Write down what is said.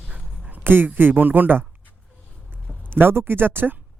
কি কি বোন, কোনটা দাও তো, কি চাচ্ছে?